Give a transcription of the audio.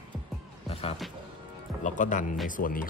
นะครับ เราก็ดันในส่วนนี้